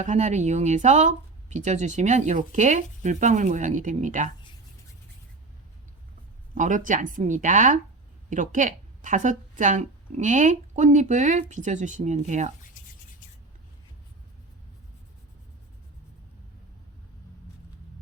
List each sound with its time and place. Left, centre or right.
0.0 s speech: right
6.5 s speech: right